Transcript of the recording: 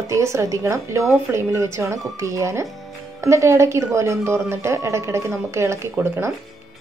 പ്രത്യേകം ശ്രദ്ധിക്കണം, ലോ ഫ്ലെയിമിൽ വെച്ച് വേണം കുക്ക് ചെയ്യാൻ. എന്നിട്ട് ഇടയ്ക്ക് ഇതുപോലെ ഒന്ന് തുറന്നിട്ട് ഇടയ്ക്കിടയ്ക്ക് നമുക്ക് ഇളക്കി കൊടുക്കണം.